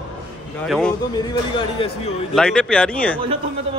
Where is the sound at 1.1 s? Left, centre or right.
Centre.